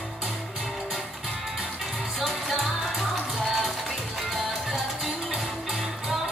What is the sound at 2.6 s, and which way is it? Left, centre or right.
Music, centre.